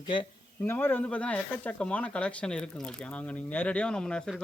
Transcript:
இருக்குது. இந்த மாதிரி வந்து பார்த்தீங்கன்னா எக்கச்சக்கமான கலெக்ஷன் இருக்குங்க. ஓகே, நாங்கள் நீங்கள் நேரடியாக நம்ம நர்சரிக்கு.